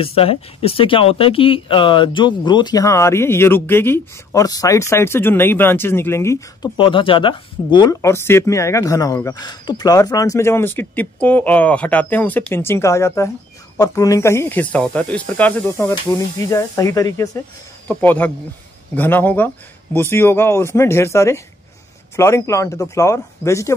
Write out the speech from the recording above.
हिस्सा है। इससे क्या होता है कि जो ग्रोथ यहाँ आ रही है ये रुक गएगी और साइड साइड से जो नई ब्रांचेस निकलेंगी तो पौधा ज्यादा गोल और शेप में आएगा, घना होगा। तो फ्लावर प्लांट्स में जब हम इसकी टिप को हटाते हैं उसे पिंचिंग कहा जाता है और प्रूनिंग का ही एक हिस्सा होता है। तो इस प्रकार से दोस्तों अगर प्रूनिंग की जाए सही तरीके से तो पौधा घना होगा, बुशी होगा और उसमें ढेर सारे फ्लावरिंग प्लांट है तो फ्लावर वेजिटेबल।